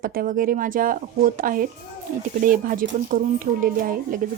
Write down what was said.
चपात्या वगैरे माझ्या होत आहेत. तिकडे भाजी पण करून ठेवलेली आहे लगेच.